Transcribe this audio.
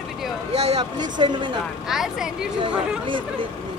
Video. Yeah, please send me now. I'll send you tomorrow. Please, please, please.